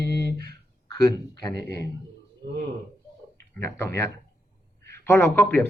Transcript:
ขึ้นแค่นี้เอง เนี่ยตรงเนี้ย เพราะเราก็เปรียบ